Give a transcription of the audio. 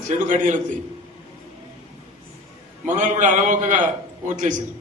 చెడు గడియలు వస్తాయి. మనోళ్ళు కూడా అలవోకగా ఓట్లేసారు.